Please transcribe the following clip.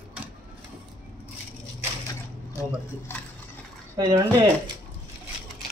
ஊதுபத்தி. ஸோ இது ரெண்டு.